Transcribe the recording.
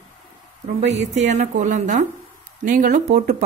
ரொம்ப ஈஸியான கோலம் தான். நீங்களும் போட்டு.